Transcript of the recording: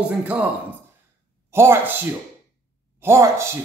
And cons. Hardship. Hardship.